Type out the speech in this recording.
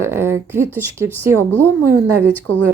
Квіточки всі обломую, навіть коли.